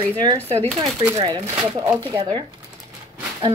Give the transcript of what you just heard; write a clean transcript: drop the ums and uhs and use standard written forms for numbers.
Freezer. So these are my freezer items. So I'll put all together.